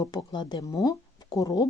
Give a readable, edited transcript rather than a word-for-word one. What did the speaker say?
Покладемо в коробку.